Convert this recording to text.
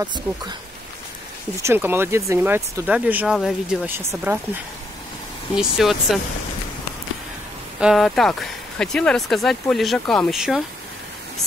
Сколько. Девчонка молодец, занимается, туда бежала, я видела, сейчас обратно несется. Так, хотела рассказать по лежакам еще.